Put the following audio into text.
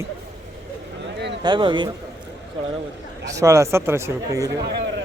काय भाव गेले? 1600-1700 रुपये गेले.